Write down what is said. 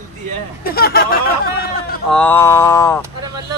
अरे मतलब।